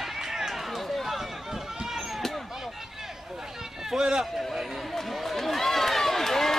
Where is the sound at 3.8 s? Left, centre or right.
Right.